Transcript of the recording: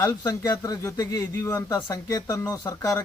ಅಲ್ಪಸಂಖ್ಯಾತರ ಜೊತೆಗೆ ಇದೀವಿ ಅಂತ ಸಂಕೇತವನ್ನು ಸರ್ಕಾರ.